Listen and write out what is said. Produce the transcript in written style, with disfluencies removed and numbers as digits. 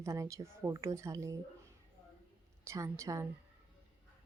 जणांचे फोटो झाले छान छान.